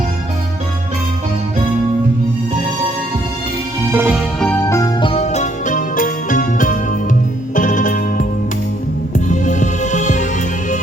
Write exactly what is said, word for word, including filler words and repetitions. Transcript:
(no speech)